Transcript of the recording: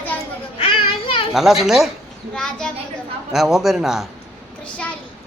நல்லா சொல்லு. ராஜா. ஆ, உன் பேர் என்ன? கிருஷாலி.